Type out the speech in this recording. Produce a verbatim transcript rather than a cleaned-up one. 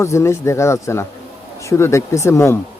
জিনিস দেখা যাচ্ছে না, শুধু দেখতেছে মোম।